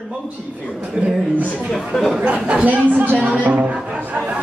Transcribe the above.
Motif here. There it is. Ladies and gentlemen.